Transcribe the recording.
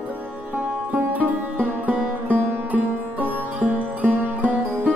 (no speech)